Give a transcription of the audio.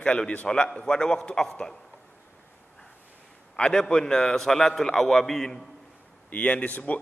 Kalau disolat pada waktu afdal. Adapun salatul awabin yang disebut.